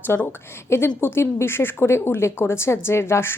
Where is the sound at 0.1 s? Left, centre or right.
Left.